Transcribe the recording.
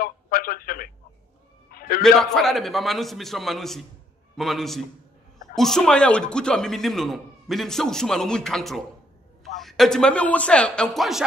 Meba fada de meba ma no nsi, mesrɛ ma no nsi, mama no nsi. Usuma yɛ a wɔde kuta a mimi nim no, menim sɛ usuma no ɔmu ntwa ntorɔ. Eti ma mehu sɛ nkɔnhyɛ.